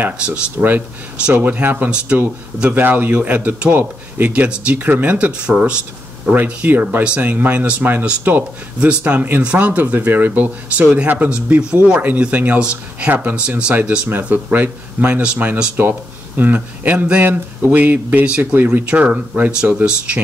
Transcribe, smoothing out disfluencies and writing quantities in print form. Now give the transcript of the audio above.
Accessed, right? So what happens to the value at the top, it gets decremented first, right here, by saying minus minus top, this time in front of the variable, so it happens before anything else happens inside this method, right? Minus minus top. And then we basically return, right? So this